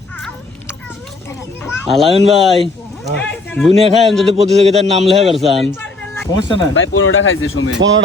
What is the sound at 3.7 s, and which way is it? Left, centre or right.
A man's voice, right.